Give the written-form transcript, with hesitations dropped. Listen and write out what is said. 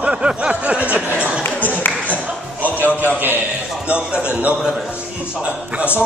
分かってないんじゃないの。オッケーオッケーオッケー。 No problem, no problem. あ、